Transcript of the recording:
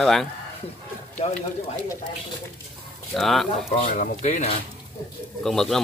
Các bạn. Đó. Một con này là 1 ký nè. Con mực nó.